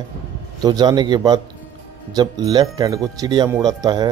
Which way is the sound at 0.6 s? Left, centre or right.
Centre.